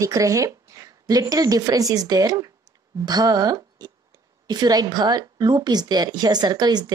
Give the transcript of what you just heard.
दिख रहे हैं। Little difference is there. Bha, if you write bha, loop is there, here circle is there.